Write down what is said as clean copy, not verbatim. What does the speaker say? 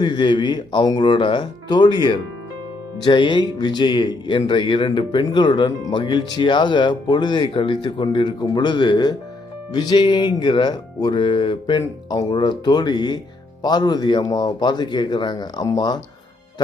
தேவி அவங்களோட தோழியர் ஜெயை விஜயை என்ற இரண்டு பெண்களுடன் மகிழ்ச்சியாக பொழுதை கழித்து கொண்டிருக்கும் பொழுது விஜயங்கிற ஒரு பெண் அவங்களோட தோழி பார்வதி அம்மாவை பார்த்து கேட்குறாங்க, அம்மா,